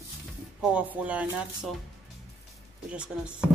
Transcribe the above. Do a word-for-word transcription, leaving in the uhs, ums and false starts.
powerful or not, so we're just gonna